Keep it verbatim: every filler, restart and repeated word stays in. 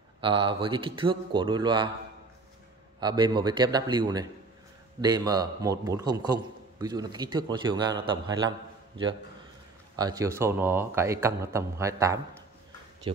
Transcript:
À, với cái kích thước của đôi loa à, bê em vê kép này đê em một bốn không không, ví dụ là cái kích thước nó chiều ngang nó tầm hai mươi lăm, chưa? À, chiều sâu nó cái e căng nó tầm hai mươi tám, chiều.